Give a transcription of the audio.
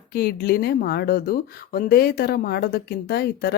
ಅಕ್ಕಿ ಇಡ್ಲಿನೇ ಮಾಡೋದು. ಒಂದೇ ಥರ ಮಾಡೋದಕ್ಕಿಂತ ಈ ಥರ.